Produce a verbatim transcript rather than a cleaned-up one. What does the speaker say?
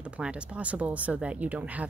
The plant as possible so that you don't have